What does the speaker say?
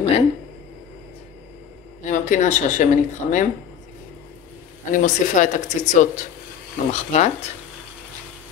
אני ממתינה שהשמן יתחמם. אני מוסיפה את הקציצות במחבת.